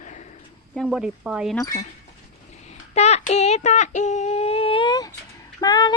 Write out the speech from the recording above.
ยังบ่ได้ปล่อยเนาะค่ะ ตาเอ ตาเอ มาแล